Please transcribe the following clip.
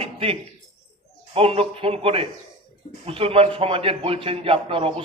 ভিত্তিক বা অন্য ফোন করে মুসলমান সমাজের বলছেন যে আপনার অবস্থা।